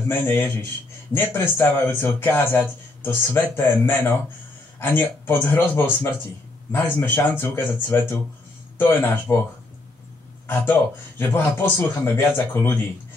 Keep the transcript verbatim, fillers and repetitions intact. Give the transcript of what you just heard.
V mene Ježiš, neprestávajúceho kázať to sväté meno ani pod hrozbou smrti. Mali sme šancu ukázať svetu, to je náš Boh. A to, že Boha poslúchame viac ako ľudí.